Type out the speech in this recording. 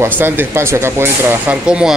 Bastante espacio, acá pueden trabajar cómodamente.